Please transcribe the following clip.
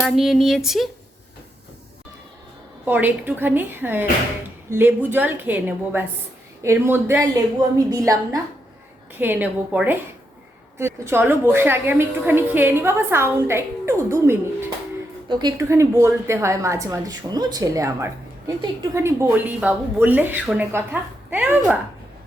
নিয়ে নিয়েছি, পরে একটুখানি লেবু জল খেয়ে নেবো, ব্যাস। এর মধ্যে আর লেবু আমি দিলাম না, খেয়ে নেবো পরে। তো চলো বসে আগে আমি একটুখানি খেয়ে নিই। বাবা সাউন্ডটা একটু 2 মিনিট, তোকে একটুখানি বলতে হয় মাঝে মাঝে, শোনো ছেলে আমার, কিন্তু একটুখানি বলি, বাবু বললে শোনে কথা, তাই না বাবা?